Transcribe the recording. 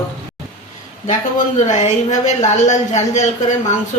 দেখো বন্ধুরা, এইভাবে লাল লাল ঝাল ঝাল করে মাংস।